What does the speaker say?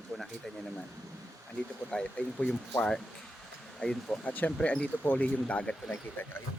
Po, nakita niyo naman. Andito po tayo. Ayun po yung park. Ayun po. At syempre, andito po ulit yung dagat po nakikita niyo. Ayun.